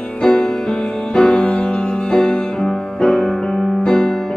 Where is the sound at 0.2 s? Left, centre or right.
Left.